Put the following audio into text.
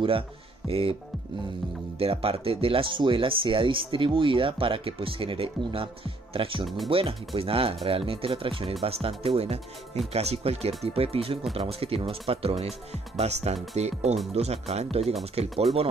De la parte de la suela sea distribuida para que pues genere una tracción muy buena. Y pues nada, realmente la tracción es bastante buena en casi cualquier tipo de piso. Encontramos que tiene unos patrones bastante hondos acá, entonces digamos que el polvo no